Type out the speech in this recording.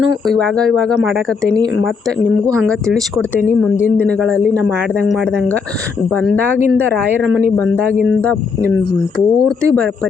ಇವಾಗ ಇವಾಗ ಮಾಡಾಕತ್ತೇನಿ ಮತ್ತು ನಿಮಗೂ ಹಂಗೆ ತಿಳಿಸ್ಕೊಡ್ತೇನೆ ಮುಂದಿನ ದಿನಗಳಲ್ಲಿ. ನಾ ಮಾಡ್ದಂಗೆ ಮಾಡ್ದಂಗೆ ಬಂದಾಗಿಂದ, ರಾಯರ ಮನೆ ಬಂದಾಗಿಂದ ಪೂರ್ತಿ.